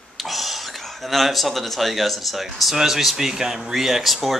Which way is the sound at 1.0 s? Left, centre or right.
Centre.